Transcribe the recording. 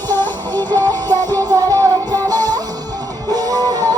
이제까지 잘해왔잖아.